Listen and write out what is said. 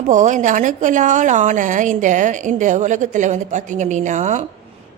அப்போது இந்த அணுக்களால் ஆன இந்த உலகத்தில் வந்து பார்த்திங்க அப்படின்னா.